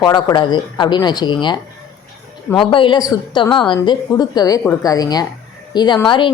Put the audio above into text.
போடக்கூடாது அப்படின்னு வச்சுக்கிங்க. மொபைலை சுத்தமாக வந்து கொடுக்கவே கொடுக்காதீங்க. இதை மாதிரி.